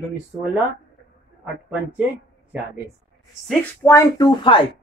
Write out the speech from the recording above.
दूनी 16, 8 पंचे 40, 6.25।